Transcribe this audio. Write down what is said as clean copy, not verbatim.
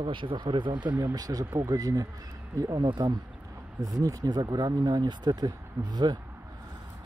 Chowa się za horyzontem. Ja myślę, że pół godziny i ono tam zniknie za górami. No a niestety w